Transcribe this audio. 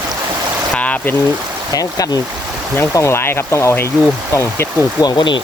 ถ้าเป็นแผงกั้นยังต้องหลายครับ ต้องเอาให้อยู่ ต้องเฮ็ดกว้างๆ กว่านี้